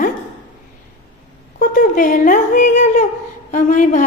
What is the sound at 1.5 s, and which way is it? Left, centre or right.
A woman's voice, left.